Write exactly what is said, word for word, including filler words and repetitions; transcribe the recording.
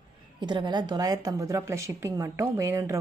இதோட விலை தொள்ளாயிரத்தம்பது ரூபா ப்ளஸ் ஷிப்பிங் மட்டும். வேணுன்ற.